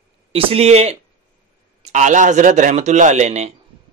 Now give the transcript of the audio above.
इसलिए आला हज़रत रहमतुल्लाह अलैह ने।